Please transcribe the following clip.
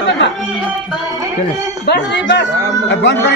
बस जी बस। बंद।